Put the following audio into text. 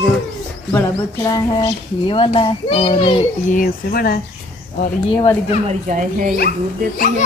जो बड़ा बछड़ा है ये वाला है और ये उससे बड़ा है, और ये वाली जो हमारी गाय है ये दूध देती है।